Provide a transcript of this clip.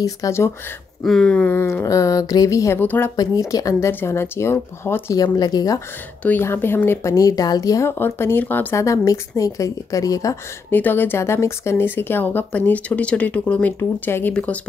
इसका जो ग्रेवी है वो थोड़ा पनीर के अंदर जाना चाहिए और बहुत यम लगेगा। तो यहाँ पे हमने पनीर डाल दिया है और पनीर को आप ज़्यादा मिक्स नहीं करिएगा, नहीं तो अगर ज़्यादा मिक्स करने से क्या होगा, पनीर छोटे छोटे टुकड़ों में टूट जाएगी, because.